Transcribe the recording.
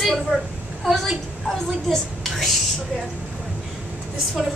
One of our I was like this. Okay, I'm quiet. This is one of